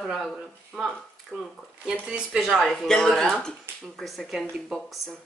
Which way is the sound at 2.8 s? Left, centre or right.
Centre.